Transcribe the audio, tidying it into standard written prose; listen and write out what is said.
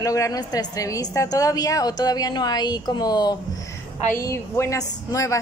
Lograr nuestra entrevista todavía o todavía no hay como hay buenas nuevas.